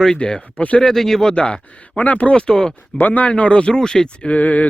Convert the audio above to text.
Пройде. Посередині вода. Вона просто банально розрушить.